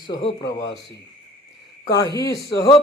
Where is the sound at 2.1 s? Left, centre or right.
Centre.